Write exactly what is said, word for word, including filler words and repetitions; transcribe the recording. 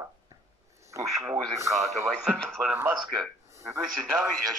Du Schmusekater, was ist das denn für eine Maske? Wir müssen damit.